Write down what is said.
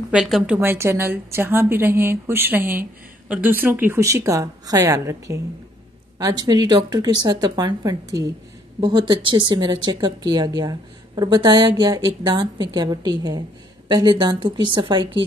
Welcome to my channel. जहां भी रहें खुश रहें और दूसरों की खुशी का ख्याल रखें। आज मेरी डॉक्टर के साथ अपॉइंटमेंट थी। बहुत अच्छे से मेरा चेकअप किया गया और बताया गया एक दांत में कैविटी है, पहले दांतों की सफाई की।